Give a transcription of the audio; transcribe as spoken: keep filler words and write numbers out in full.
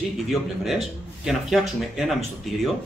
οι δύο πλευρές και να φτιάξουμε ένα μισθωτήριο.